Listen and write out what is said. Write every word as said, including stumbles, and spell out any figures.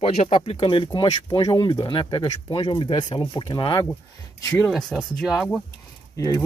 Pode já estar aplicando ele com uma esponja úmida, né? Pega a esponja, umedece ela um pouquinho na água, tira o excesso de água e aí